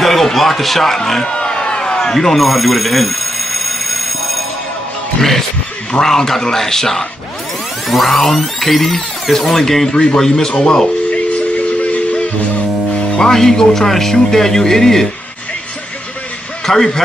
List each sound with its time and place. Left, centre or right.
0.0 s speech: centre
1.2 s telephone bell ringing: left; by 4.5 s centre
5.9 s speech: centre
9.8 s speech: left
11.1 s a sound: left
13.2 s speech: centre
16.6 s speech: centre